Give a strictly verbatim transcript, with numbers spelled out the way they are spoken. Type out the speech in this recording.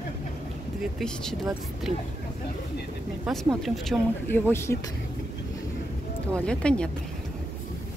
две тысячи двадцать три. Ну, посмотрим, в чем его хит. Туалета нет.